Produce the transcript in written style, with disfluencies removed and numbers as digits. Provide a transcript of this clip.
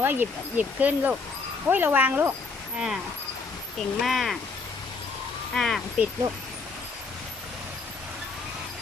ว่าหยิบขึ้นลูกอุ้ยระวังลูก เก่งมาก ปิดลูก